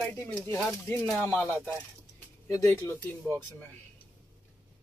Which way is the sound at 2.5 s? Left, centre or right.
Left.